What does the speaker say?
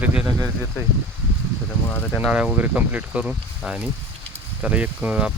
देणं गरजेचं आहे. त्याच्यामुळं आता त्या नाळ्या वगैरे कंप्लीट करून आणि त्याला एक.